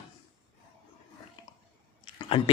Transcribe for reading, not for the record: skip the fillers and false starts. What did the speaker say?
అంటే.